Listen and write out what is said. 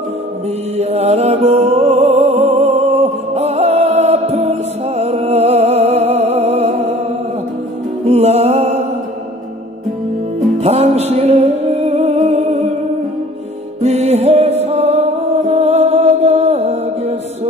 미안하고 아픈 사랑, 나 당신을 위해 살아가겠소.